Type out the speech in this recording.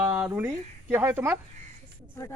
আর উনি কে হয় তোমার?